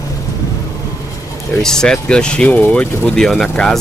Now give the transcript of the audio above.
Tem uns 7 ganchinhos, 8 rodeando a casa.